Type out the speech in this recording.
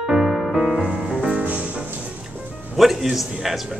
What is the ASVAB?